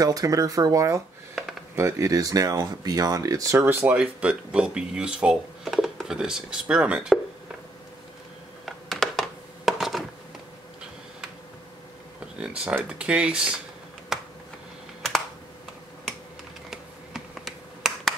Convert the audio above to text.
Altimeter for a while, but it is now beyond its service life, but will be useful for this experiment. Put it inside the case.